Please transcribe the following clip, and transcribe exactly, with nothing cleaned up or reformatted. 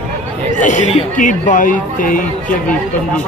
इक्की, बाई, तेई, चौबी, पंजी।